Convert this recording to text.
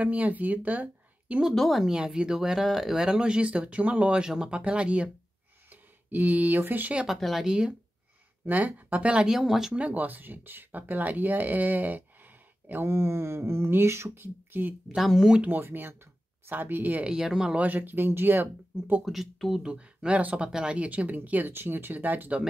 Minha vida e mudou a minha vida. Eu era lojista, eu tinha uma loja, uma papelaria. E eu fechei a papelaria, né? Papelaria é um ótimo negócio, gente. Papelaria é um nicho que dá muito movimento, sabe? E era uma loja que vendia um pouco de tudo. Não era só papelaria, tinha brinquedo, tinha utilidade doméstica.